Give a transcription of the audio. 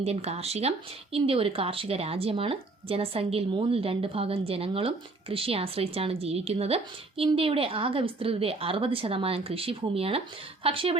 Indian കാർഷികം. India ഒരു കാർഷിക രാജ്യമാണ്. ജനസംഖ്യയിൽ 2/3 ഭാഗം ജനങ്ങളും കൃഷിയെ ആശ്രയിച്ചാണ് ജീവിക്കുന്നത്. ഇന്ത്യയുടെ ആകെ വിസ്തൃതിയുടെ 60% കൃഷിഭൂമിയാണ്. ഭക്ഷ്യ.